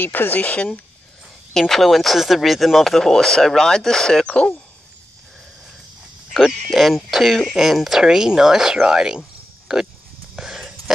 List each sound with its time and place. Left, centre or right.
0.0 s speech: left
1.5 s speech: centre
6.3 s speech: centre
10.3 s a sound: centre